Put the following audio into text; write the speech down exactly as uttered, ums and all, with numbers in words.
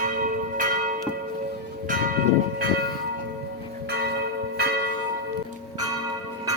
(no speech)